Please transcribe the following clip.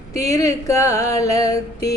Thirukalathi.